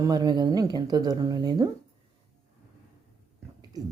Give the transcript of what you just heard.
సోమవారమే కదండి, ఇంకెంతో దూరంలో లేదు.